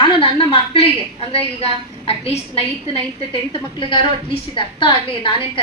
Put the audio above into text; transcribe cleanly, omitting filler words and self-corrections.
ನಾನು ನನ್ನ ಮಕ್ಕಳಿಗೆ, ಅಂದರೆ ಈಗ at least 9th 10th ಮಕ್ಳಿಗಾರು at least ಇದು ಅರ್ಥ ಆಗಲಿ. ನಾನೇನು.